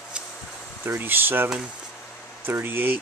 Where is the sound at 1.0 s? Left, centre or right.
Right.